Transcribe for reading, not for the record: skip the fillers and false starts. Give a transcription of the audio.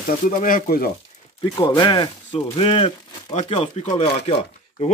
Tá tudo a mesma coisa, ó. Picolé, sorvete. Aqui, ó, os picolé, ó, aqui, ó. Eu vou